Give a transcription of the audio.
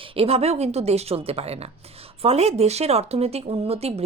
এভাবেও কিন্তু দেশ চলতে পারে না। ফলে দেশের অর্থনৈতিক উন্নতি।